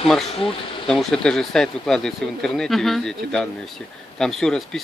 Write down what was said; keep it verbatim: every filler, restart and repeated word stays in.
Маршрут, потому что это же сайт выкладывается в интернете, везде эти данные все. Там все расписано.